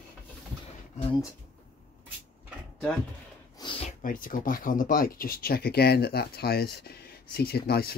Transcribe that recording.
And done. Ready to go back on the bike. Just check again that that tyre's seated nicely.